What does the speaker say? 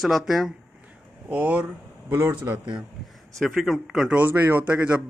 चलाते हैं और ब्लोअर चलाते हैं। सेफ्टी कंट्रोल्स में ये होता है कि जब